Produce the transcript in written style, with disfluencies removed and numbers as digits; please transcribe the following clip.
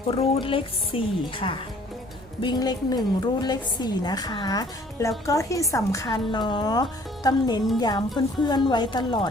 รูดเลข 4 ค่ะ วิ่งเลข 1 รูดเลข 4 นะคะ แล้วก็ที่สำคัญเนาะต้องเน้นย้ำเพื่อนๆไว้ตลอด